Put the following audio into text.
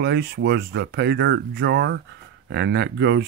Place was the Paydirt jar, and that goes